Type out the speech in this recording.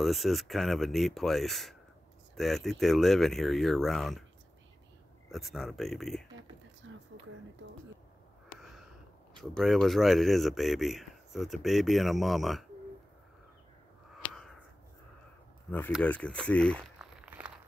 This is kind of a neat place. I think they live in here year round. That's not a baby. Yeah, but that's not a full-grown adult. So Brea was right, it is a baby. So it's a baby and a mama. I don't know if you guys can see.